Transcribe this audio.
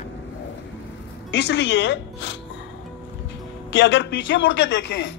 इसलिए कि अगर पीछे मुड़ के देखें।